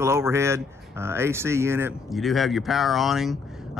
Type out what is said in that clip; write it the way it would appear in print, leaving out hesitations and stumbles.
Overhead AC unit. You do have your power awning.